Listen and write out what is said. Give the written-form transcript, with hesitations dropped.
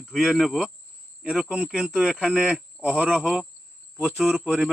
ধুয়ে নেব। এরকম কিন্তু এখানে অহরহ প্রচুর পরিমাণ।